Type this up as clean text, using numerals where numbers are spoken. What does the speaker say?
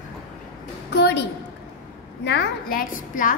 Coding. Now let's plug.